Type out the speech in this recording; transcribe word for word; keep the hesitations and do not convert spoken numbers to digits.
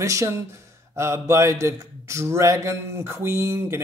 Mission uh, by the Dragon Queen.